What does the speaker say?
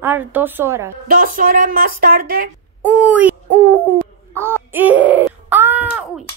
2 horas. 2 horas más tarde. Uy, ah, uy.